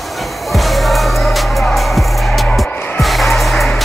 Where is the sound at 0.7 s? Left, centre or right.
Centre.